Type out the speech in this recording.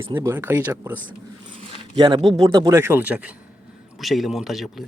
Böyle kayacak burası. Yani bu burada bloke olacak. Bu şekilde montaj yapılıyor.